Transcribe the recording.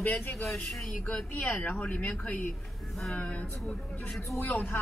边这个是一个店，然后里面可以，就是租用它。